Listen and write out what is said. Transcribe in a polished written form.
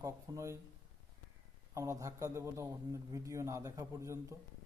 কখনোই আমরা ধাক্কা দেব না অন্যের ভিডিও না দেখা পর্যন্ত।